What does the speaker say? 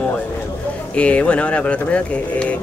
Muy bien. Bueno, ahora para terminar,